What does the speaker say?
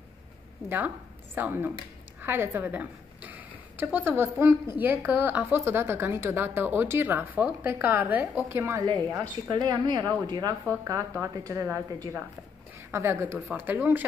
Da sau nu? Haideți să vedem. Ce pot să vă spun e că a fost odată ca niciodată o girafă pe care o chema Leia și că Leia nu era o girafă ca toate celelalte girafe. Avea gâtul foarte lung și